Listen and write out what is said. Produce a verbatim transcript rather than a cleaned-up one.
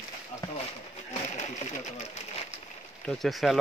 এটা হচ্ছে।